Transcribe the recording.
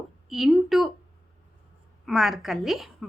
Into ಮಾರ್ಕಲ್ಲಿ.